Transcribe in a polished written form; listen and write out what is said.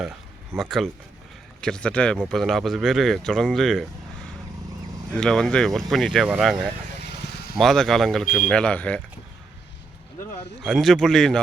மக்கள் கிட்டத்தட்ட 30-40 பேர் தொடர்ந்து இதில் வந்து ஒர்க் பண்ணிகிட்டே வராங்க. மாத காலங்களுக்கு மேலாக 5.4.